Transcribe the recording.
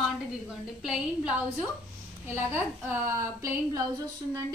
బాగుంటుంది. ఇదిగోండి plain blouse, ఇలాగా ప్లెయిన్ బ్లౌజ్ వస్తుందండి.